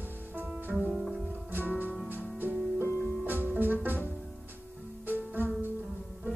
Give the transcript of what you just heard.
(no speech)